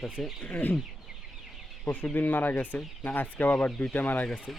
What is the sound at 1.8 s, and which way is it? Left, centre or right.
Speech, left.